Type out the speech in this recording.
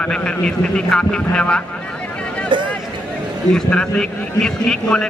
की स्थिति काफी भयावह। इस तरह से इस किक को।